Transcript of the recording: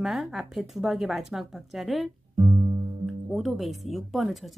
앞에 두 박의 마지막 박자를 5도 베이스 6번을 쳐줍니다.